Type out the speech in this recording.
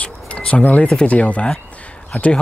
So I'm going to leave the video there. I do